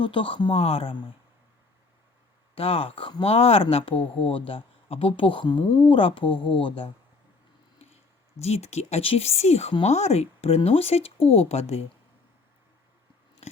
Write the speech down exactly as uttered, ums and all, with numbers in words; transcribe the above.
Хмарами? Так, хмарна погода або похмура погода. Дітки, а чи всі хмари приносять опади?